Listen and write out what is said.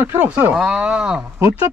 필요 없어요. 아. 어차피.